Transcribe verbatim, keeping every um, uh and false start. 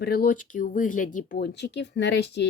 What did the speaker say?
Брелочки у вигляді пончиків. Нарешті.